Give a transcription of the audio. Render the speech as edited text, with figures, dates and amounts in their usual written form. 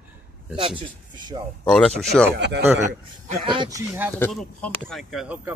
That's just for show. Oh, that's for show. Yeah, that's not I actually have a little pump tank I hook up.